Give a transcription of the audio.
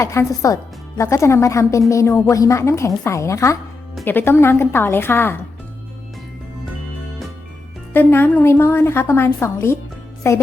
ากทานสดๆเราก็จะนำมาทำเป็นเมนูบัวหิมะน้ำแข็งใสนะคะ เดี๋ยวไปต้มน้ำกันต่อเลยค่ะ เติมน้ำลงในหม้อนะคะ ประมาณ 2 ลิตร ใส่ใบ